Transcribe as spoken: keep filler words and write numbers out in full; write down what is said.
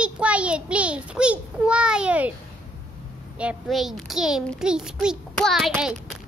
Quiet, please. Quick, quiet. They play game, please. Quick, quiet.